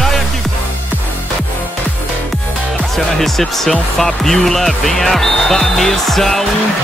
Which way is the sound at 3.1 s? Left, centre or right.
Centre.